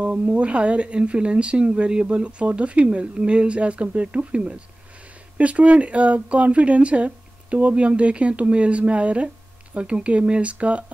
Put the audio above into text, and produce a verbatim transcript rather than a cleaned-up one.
More higher influencing variable for the female males as compare to females. फिर student confidence है तो वो भी हम देखें तो मेल्स में हायर है, क्योंकि मेल्स का।